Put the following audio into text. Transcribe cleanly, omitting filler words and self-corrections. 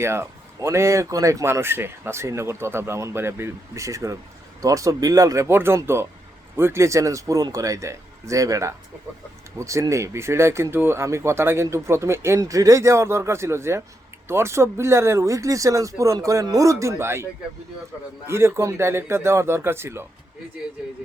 অনেক অনেক মানুষে নাসিরনগর তথা ব্রাহ্মণবাড়িয়া বিশেষ করে তরসব বিল্লাল রে পর্যন্ত উইকলি চ্যালেঞ্জ পূরণ করাই দেয় যে বেড়া, বুঝছেন নি বিষয়টা? কিন্তু আমি কথাটা কিন্তু প্রথমে এন্ট্রিটাই দেওয়ার দরকার ছিল যে তরসব বিল্লালের উইকলি চ্যালেঞ্জ পূরণ করে নুরুদ্দিন ভাই, এরকম ডায়লগটা দেওয়ার দরকার ছিল। এই যে এই যে এই যে।